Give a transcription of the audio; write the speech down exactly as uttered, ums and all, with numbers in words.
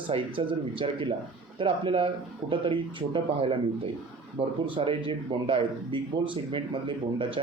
साईजचा जर विचार केला तर आपल्याला कुठंतरी छोटं पाहायला मिळतं आहे. भरपूर सारे जे बोंडा आहेत, बिग बोल सेगमेंटमधले बोंडाच्या.